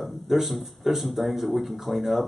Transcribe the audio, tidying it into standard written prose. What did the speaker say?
There's some things that we can clean up.